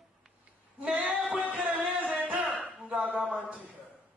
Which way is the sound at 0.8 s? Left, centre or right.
Right.